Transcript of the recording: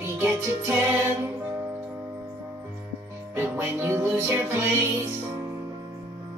Get to 10. But when you lose your place.